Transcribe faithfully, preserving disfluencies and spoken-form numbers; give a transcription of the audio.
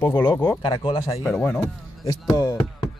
Poco loco. Caracolas ahí. Pero bueno, esto.